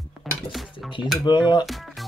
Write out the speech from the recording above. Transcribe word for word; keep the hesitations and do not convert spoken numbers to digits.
Das ist der Käseburger.